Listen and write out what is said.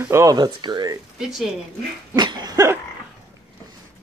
Oh, that's great. Bitchin'.